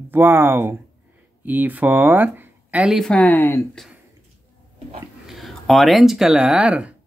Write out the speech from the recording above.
Wow. E for elephant. Orange color.